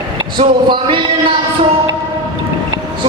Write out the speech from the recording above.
Su Familiennachzug.